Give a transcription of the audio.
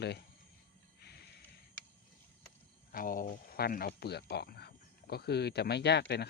เลย เอาฟันเอาเปลือกออกนะครับ ก็คือจะไม่ยากเลยนะ